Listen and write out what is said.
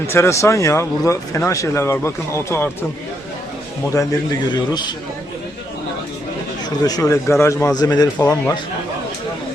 Enteresan ya. Burada fena şeyler var. Bakın Auto Art'ın modellerini de görüyoruz. Şurada şöyle garaj malzemeleri falan var.